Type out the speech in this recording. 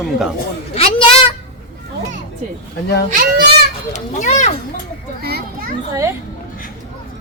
강. 안녕. 안녕. 안녕. 인사해.